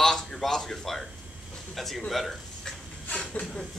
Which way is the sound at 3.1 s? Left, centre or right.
Left.